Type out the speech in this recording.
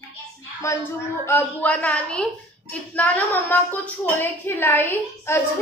मंजू बुआ नानी इतना ना मम्मा को छोले खिलाई।